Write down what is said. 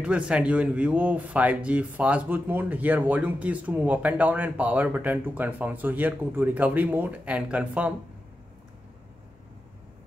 It will send you in Vivo 5G fastboot mode. Here volume keys to move up and down and power button to confirm. So here go to recovery mode and confirm.